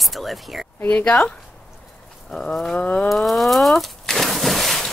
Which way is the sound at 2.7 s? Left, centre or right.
Left.